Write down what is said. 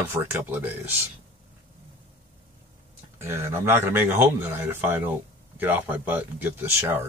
For a couple of days. And I'm not going to make it home tonight if I don't get off my butt and get this shower.